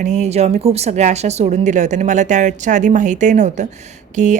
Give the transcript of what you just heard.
आणि जेव्हा मी खूप सगळ्या आशा सोडून दिल्या होत्या आणि मला त्याच्या आधी माहीतही नव्हतं की.